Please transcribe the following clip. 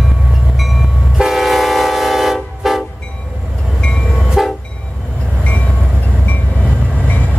(no speech)